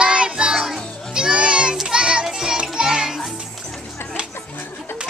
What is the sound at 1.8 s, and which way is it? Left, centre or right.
Child singing, centre.